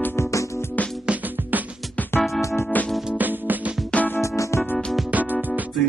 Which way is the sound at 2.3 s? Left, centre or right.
Left.